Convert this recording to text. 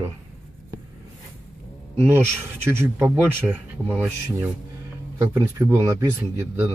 Нож чуть-чуть побольше, по моим ощущениям. Как, в принципе, было написано где-то, да, на